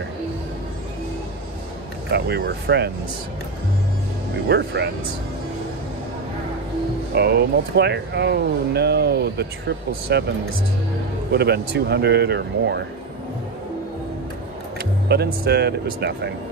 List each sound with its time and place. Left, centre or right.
2.1 s speech: right
4.5 s speech: right
7.2 s speech: right
11.3 s speech: right
15.1 s speech: right